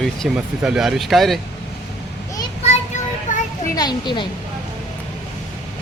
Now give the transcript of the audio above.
आरुषची मस्ती चालू आहे. आरुष, काय रे? 399.